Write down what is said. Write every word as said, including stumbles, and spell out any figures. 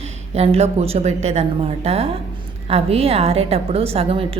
ఎండలో కూర్చోబెట్టేదన్నమాట. అవి ఆరేటప్పుడు సగం ఇట్లా.